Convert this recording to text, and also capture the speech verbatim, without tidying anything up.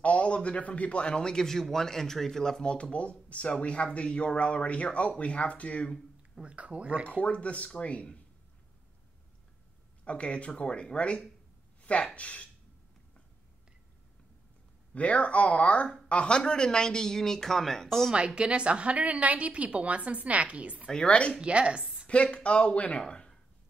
All of the different people and only gives you one entry if you left multiple. So we have the U R L already here. Oh, we have to record. Record the screen. Okay, it's recording. Ready? Fetch. There are a hundred and ninety unique comments. Oh my goodness, a hundred and ninety people want some snackies. Are you ready? Yes. Pick a winner.